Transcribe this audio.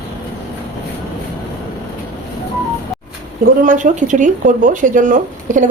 গরুর মাংস খিচুড়ি করব, সেজন্য এখানে।